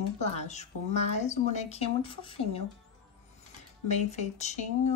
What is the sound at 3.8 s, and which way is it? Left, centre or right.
Speech, left.